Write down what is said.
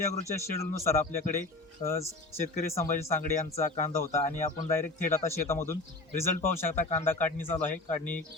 अग्रोच्या शेड्यूलनुसार आपल्याकडे शेतकरी संभाजी सांगडे यांचा कांदा होता आणि आपण डायरेक्ट थेट आता शेतामधून रिझल्ट पाहू शकता. कांदा काढणी चालू आहे, काढणी.